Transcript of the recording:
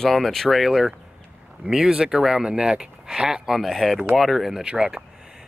On the trailer, music around the neck, hat on the head, water in the truck.